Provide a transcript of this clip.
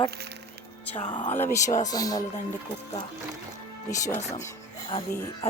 But చాలా విశ్వాసం కలదండి కుక్క. విశ్వాసం అది.